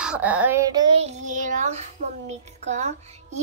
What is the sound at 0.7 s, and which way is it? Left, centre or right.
Child singing, right.